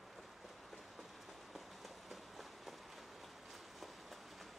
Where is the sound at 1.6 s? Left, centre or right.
Centre.